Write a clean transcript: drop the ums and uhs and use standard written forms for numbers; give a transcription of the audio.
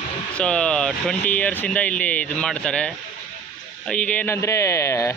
So 20 ಇಯರ್ಸಿಂದ ಇಲ್ಲಿ ಇದು ಮಾಡ್ತಾರೆ. ಈಗ ಏನಂದರೆ.